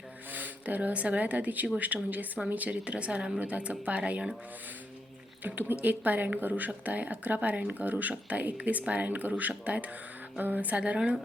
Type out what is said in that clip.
तर सगळ्यात आधीची गोष्ट म्हणजे स्वामी चरित्र सारामृताचं पारायण. तुम्ही एक पारायण करू शकताय, 11 पारायण करू शकताय, 21 पारायण करू शकतायत. साधारण.